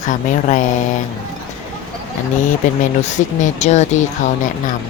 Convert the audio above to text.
คาไม่แรง อันนี้เป็นเมนู signature ที่เขาแนะนำ